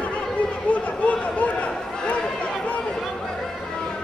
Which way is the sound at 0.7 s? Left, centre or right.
Left.